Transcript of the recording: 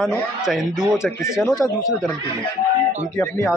हो, चाहे हिंदू हो, चाहे क्रिश्चियन हो, चाहे दूसरे धर्म के लोग हों, उनकी अपनी।